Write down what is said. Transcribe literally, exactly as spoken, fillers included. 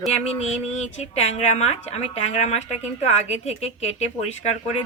আমি নিয়ে নিয়েছি ট্যাংরা মাছ। আমি ট্যাংরা মাছটা কিন্তু আগে থেকে কেটে পরিষ্কার করে।